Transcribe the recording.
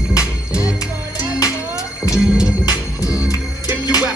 If you